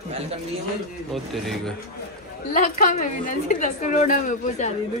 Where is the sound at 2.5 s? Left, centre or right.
Left.